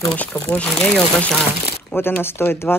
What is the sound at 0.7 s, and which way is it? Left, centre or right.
Speech, centre.